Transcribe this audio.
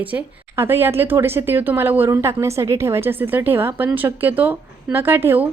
आता यातले थोडेसे तीळ तुम्हाला वरून टाकण्यासाठी ठेवायचे असतील तर ठेवा, पण शक्यतो नका ठेवू.